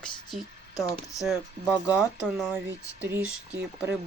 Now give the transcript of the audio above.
Так, це багато навіть трішки.